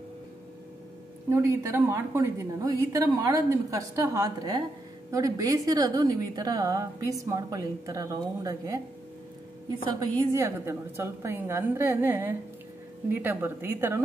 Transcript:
ನೋಡಿ, ಈ ಥರ ಮಾಡ್ಕೊಂಡಿದ್ದೀನಿ ನಾನು. ಈ ಥರ ಮಾಡೋದು ನಿಮ್ಗೆ ಕಷ್ಟ ಆದರೆ ನೋಡಿ, ಬೇಯಿಸಿರೋದು ನೀವು ಈ ಥರ ಪೀಸ್ ಮಾಡ್ಕೊಳ್ಳಿ, ಈ ಥರ ರೌಂಡಾಗೆ. ಇದು ಸ್ವಲ್ಪ ಈಸಿ ಆಗುತ್ತೆ ನೋಡಿ. ಸ್ವಲ್ಪ ಹಿಂಗೆ ಅಂದ್ರೇ ನೀಟಾಗಿ ಬರುತ್ತೆ. ಈ ಥರನೂ.